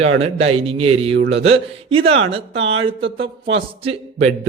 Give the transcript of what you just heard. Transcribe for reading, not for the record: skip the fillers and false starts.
ആണ് dining area ഉള്ളത്. ഇതാണ് താഴത്തെ ഫസ്റ്റ് ബെഡ്റൂം.